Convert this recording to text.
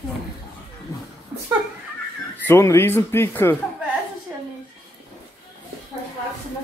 So ein Riesenpickel. Weiß ich ja nicht.